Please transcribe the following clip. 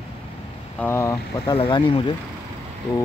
पता लगा नहीं मुझे। तो।